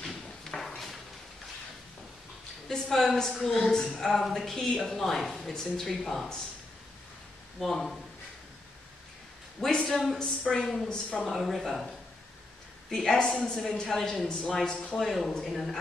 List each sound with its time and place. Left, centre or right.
0.0 s drawer open or close: centre
2.9 s speech: centre
7.6 s speech: centre
9.6 s a man's voice: centre
10.9 s speech: centre
11.2 s speech: centre
12.9 s speech: centre